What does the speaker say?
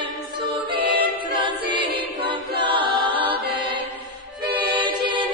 Sub intrans in conclave.